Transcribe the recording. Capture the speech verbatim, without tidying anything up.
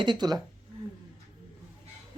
माहिती का तुला?